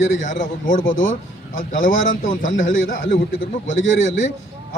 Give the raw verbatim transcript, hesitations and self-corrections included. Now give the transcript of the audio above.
ಯಾರು ಹೋಗಿ ನೋಡ್ಬೋದು. ಅಲ್ಲಿ ದಳವಾರ ಅಂತ ಒಂದು ಸಣ್ಣ ಹಳ್ಳಿ ಇದೆ, ಅಲ್ಲಿ ಹುಟ್ಟಿದ್ರು ಗೊಲಗೇರಿಯಲ್ಲಿ.